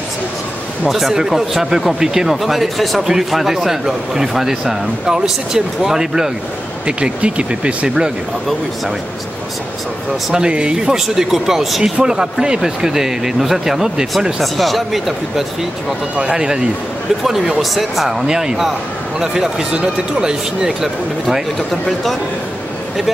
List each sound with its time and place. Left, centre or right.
0.8 s speech: centre
6.9 s speech: right
10.3 s speech: centre
16.2 s speech: centre
17.2 s speech: centre